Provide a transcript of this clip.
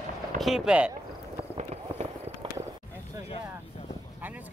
Keep it. Yeah. I'm just.